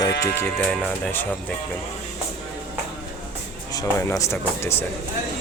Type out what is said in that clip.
কি কি দেয় না দেয় সব দেখবেন। সবাই নাস্তা করতেছে।